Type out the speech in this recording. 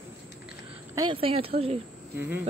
I didn't think I told you. Mm-hmm.